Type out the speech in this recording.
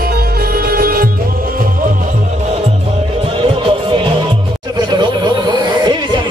सब्र करो।